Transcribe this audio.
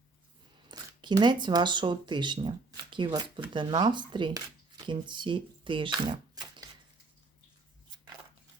Кінець вашого тижня. Який у вас буде настрій в кінці тижня?